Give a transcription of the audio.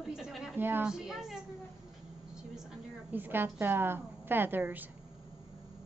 Be so happy. Yeah. Here she is. She was under a He's got the feathers.